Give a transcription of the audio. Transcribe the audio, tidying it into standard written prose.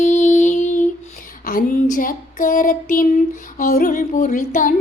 அஞ்சக்கரத்தின் அருள் பொருள்.